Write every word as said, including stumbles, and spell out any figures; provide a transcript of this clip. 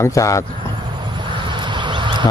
ลังจาก